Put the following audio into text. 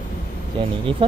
Jenny.